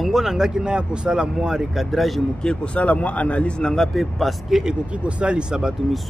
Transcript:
Yango nangaki naya kosala mwa recadrage moke, kosala mwa analyse na nga mpe, parce que ekoki kosalisa bato misusu.